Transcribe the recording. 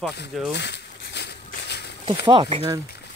Fucking do. What the fuck? And then.